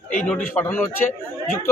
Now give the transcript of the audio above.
এই নোটিশ পাঠানো হচ্ছে। যুক্ত।